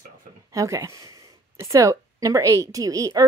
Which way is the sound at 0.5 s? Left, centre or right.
Right.